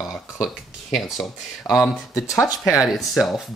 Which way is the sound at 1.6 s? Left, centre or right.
Left.